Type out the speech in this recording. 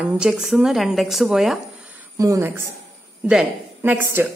5x 2x പോയാൽ 3x. Then next.